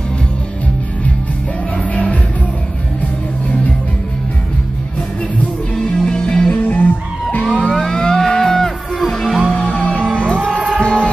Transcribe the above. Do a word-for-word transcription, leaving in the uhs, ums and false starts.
On va faire des mots. Comme des fous.